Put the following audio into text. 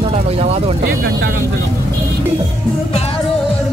Time लग जाएगा? आधा घंटा। 1 घंटा कम से कम।